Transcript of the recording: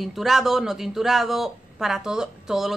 Tinturado, no tinturado, para todo, todos los